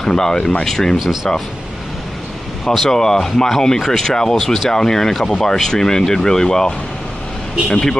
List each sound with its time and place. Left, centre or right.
0.0 s speech: centre
0.9 s speech: centre
2.9 s speech: centre
7.7 s speech: centre